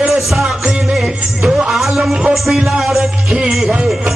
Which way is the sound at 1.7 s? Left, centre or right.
Centre.